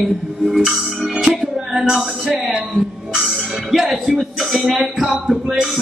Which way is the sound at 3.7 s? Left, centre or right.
Centre.